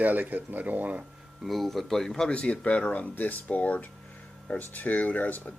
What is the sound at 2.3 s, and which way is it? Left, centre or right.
Speech, left.